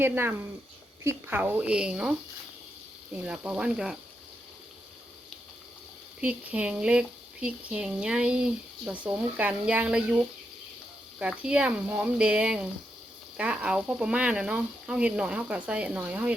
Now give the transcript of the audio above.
เฮ็ดน้ำพริกเผาเองเนาะ นี่ล่ะป้าวันก็ พริกแห้งเล็กพริกแห้งใหญ่ ผสมกันอย่างละยุบ กระเทียมหอมแดง กะเอาพอประมาณน่ะเนาะเฮาเฮ็ดน้อยเฮาก็ใส่น้อยเฮาเฮ็ด